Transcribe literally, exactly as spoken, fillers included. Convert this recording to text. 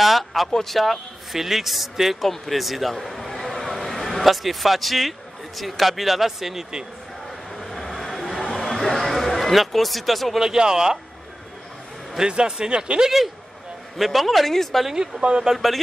Akotia Félix te comme président parce que Fatshi, Kabila aza CENI te. Na consultation bamonaki awa, président CENI akendeki, mais bango balingi balingi balingi.